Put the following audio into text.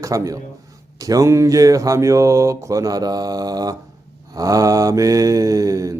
경계하며 권하라. 아멘.